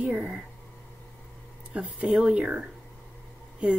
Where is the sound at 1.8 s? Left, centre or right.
Right.